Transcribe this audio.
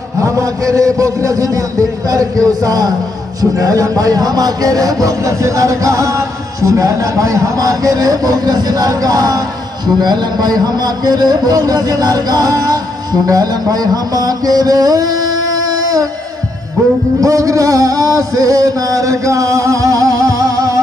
হামাকে রে বগুড়া যদি দেখতার কেউ সান। শুনালেন ভাই হামাকে রে বগুড়া সেনার গান, শুনালেন ভাই হামাকে রে বগুড়া সেনার গান, শুনালেন ভাই হামাকে রে বগুড়া সেনার গান, শুনালেন ভাই হামাকে রে বগুড়া সেনার গান।